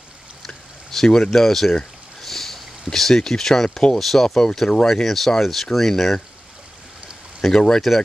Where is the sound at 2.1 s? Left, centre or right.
Centre.